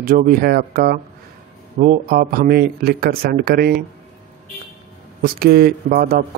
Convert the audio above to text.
जो भी है आपका, वो आप हमें लिखकर सेंड करें। उसके बाद आपको।